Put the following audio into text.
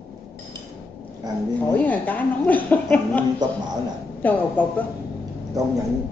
Ăn với thổi cá nóng. Ăn với tóp mỡ nè. Cho cục cục đó. Công nhận.